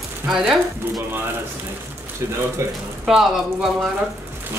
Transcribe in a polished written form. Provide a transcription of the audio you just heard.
Ajde. Bubamara neki. Če da otvorim, a? Plava bubamara. Ma.